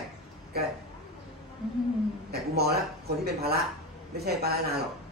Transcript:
ก็ แต่กูมองแล้วคนที่เป็นภาระไม่ใช่ป้านาหรอก